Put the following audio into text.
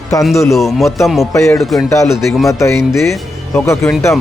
కందులు మొత్తం 37 క్వింటాలు దిగుమతి అయింది. ఒక క్వింటం.